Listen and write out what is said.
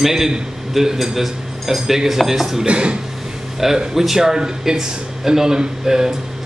Made it as big as it is today, which are its.